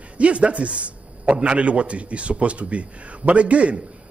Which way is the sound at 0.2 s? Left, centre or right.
Right.